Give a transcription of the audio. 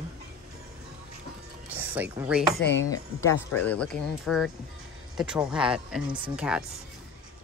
Just like racing, desperately looking for the troll hat and some cats.